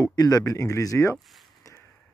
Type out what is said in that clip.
إلا بالإنجليزية.